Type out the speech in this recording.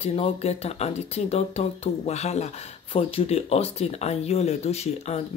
No get am, and the thing don turn to wahala for Judy Austin and Yul Edochie and.